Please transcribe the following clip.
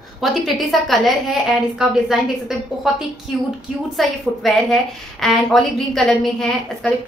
बहुत ही प्रिटी सा कलर है एंड इसका आप डिजाइन देख सकते हैं, बहुत ही क्यूट क्यूट सा ये फुटवेयर है and olive green colour में है। इसका जो